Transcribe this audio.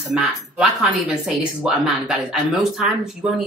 A man. So I can't even say this is what a man values. And most times you won't